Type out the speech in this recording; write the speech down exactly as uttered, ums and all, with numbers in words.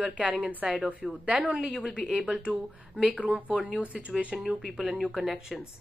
Are carrying inside of you. Then only you will be able to make room for new situation, new people and new connections.